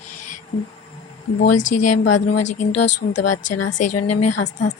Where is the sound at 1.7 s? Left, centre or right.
Left.